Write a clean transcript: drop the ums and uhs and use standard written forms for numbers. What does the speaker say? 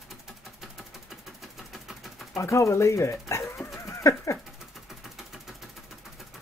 I can't believe it.